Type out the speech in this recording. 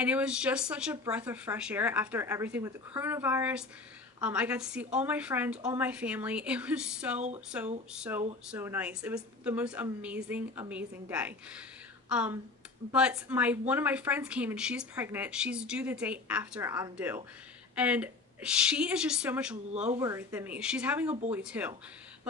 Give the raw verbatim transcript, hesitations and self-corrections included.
And it was just such a breath of fresh air after everything with the coronavirus. Um, I got to see all my friends, all my family. It was so, so, so, so nice. It was the most amazing, amazing day. Um, but my one of my friends came and she's pregnant. She's due the day after I'm due. And she is just so much lower than me. She's having a boy too.